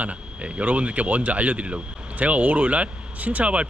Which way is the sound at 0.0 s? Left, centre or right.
Right.